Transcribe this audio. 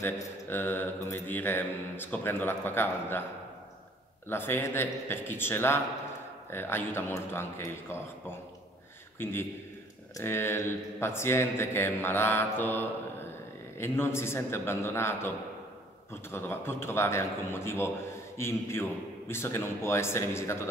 Come dire, scoprendo l'acqua calda. La fede, per chi ce l'ha, aiuta molto anche il corpo. Quindi il paziente che è malato e non si sente abbandonato può trovare anche un motivo in più, visto che non può essere visitato.